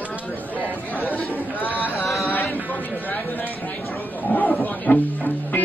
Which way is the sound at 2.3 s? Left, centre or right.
Left.